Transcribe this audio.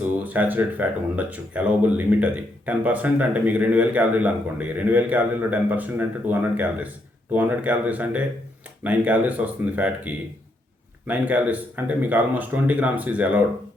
Saturated fat ఉండొచ్చు, allowable limit అది. 10% అంటే మీకు 2000 క్యాలరీలు అనుకోండి. 2000 క్యాలరీలు 10% అంటే 200 క్యాలరీస్. 200 క్యాలరీస్ అంటే 9 క్యాలరీస్ వస్తుంది ఫ్యాట్కి. 9 క్యాలరీస్ అంటే మీకు almost 20 grams is allowed.